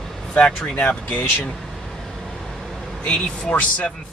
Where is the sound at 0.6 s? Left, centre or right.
Left.